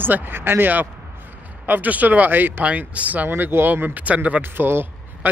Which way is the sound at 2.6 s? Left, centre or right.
Right.